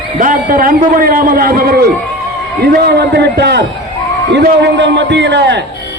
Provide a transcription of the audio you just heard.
Doctor Anbumani Ramadoss அவர்கள் இதோ வந்துவிட்டார். இதோ உங்கள் மத்தியில.